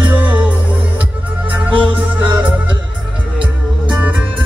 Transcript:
Yo buscar adentro.